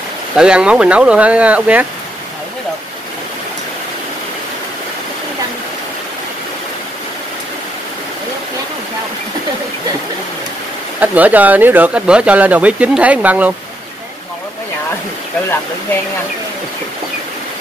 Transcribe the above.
Tự ăn món mình nấu luôn hả Út nghe? Thử mới được. Ít bữa cho, nếu được ít bữa cho lên đầu bếp chín thế băng luôn. Ngon lắm cả nhà, tự làm tự khen nha.